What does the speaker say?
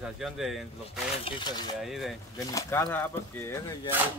De lo que es el piso de ahí de mi casa, porque ese ya es.